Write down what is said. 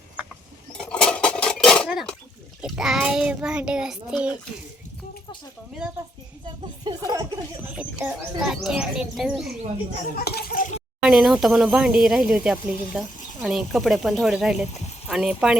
इथं आई भांडे घासते. इथं तात्या इथं. पाणी नव्हतं म्हणून भांडी राहिली होती आपली इथं आणि कपडे पण थोडे राहिलेत आणि पाणी.